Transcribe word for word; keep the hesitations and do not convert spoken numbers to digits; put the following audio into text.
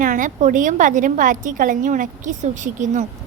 പൊടിയും പതിരും പാറ്റിക്കളഞ്ഞ് ഉണക്കി സൂക്ഷിക്കുന്നു.